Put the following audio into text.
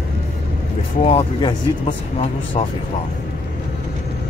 Des fois تلقاه زيت بصح ماهوش صافي خلاص.